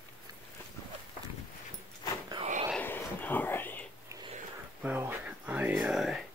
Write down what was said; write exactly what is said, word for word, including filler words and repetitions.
Alrighty. Well, I, uh,